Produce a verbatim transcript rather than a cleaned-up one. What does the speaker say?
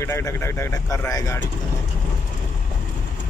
डग डग डग डग डग कर रहा है गाड़ी।